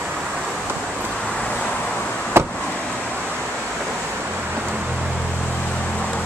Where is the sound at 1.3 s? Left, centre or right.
Centre.